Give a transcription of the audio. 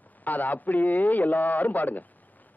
அத அப்படியே எல்லாரும் பாடுங்க.